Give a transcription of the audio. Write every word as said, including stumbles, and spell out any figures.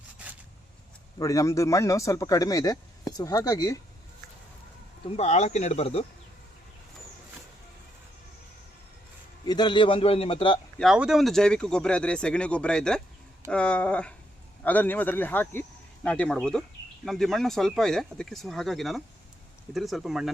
ನೋಡಿ, ನಮ್ಮದು ಮಣ್ಣು ಸ್ವಲ್ಪ ಕಡಿಮೆ ಇದೆ. ಸೊ ಹಾಗಾಗಿ ತುಂಬ ಆಳಕ್ಕೆ ನೆಡಬಾರ್ದು. ಇದರಲ್ಲಿ ಒಂದು ವೇಳೆ ನಿಮ್ಮ ಹತ್ರ ಯಾವುದೇ ಒಂದು ಜೈವಿಕ ಗೊಬ್ಬರ ಇದ್ದರೆ, ಸೆಗಣಿ ಗೊಬ್ಬರ ಇದ್ದರೆ, ಅದನ್ನು ನೀವು ಅದರಲ್ಲಿ ಹಾಕಿ ನಾಟಿ ಮಾಡ್ಬೋದು. ನಮ್ಮದು ಮಣ್ಣು ಸ್ವಲ್ಪ ಇದೆ, ಅದಕ್ಕೆ ಸೊ ಹಾಗಾಗಿ ನಾನು ಇದರಲ್ಲಿ ಸ್ವಲ್ಪ ಮಣ್ಣನ್ನು.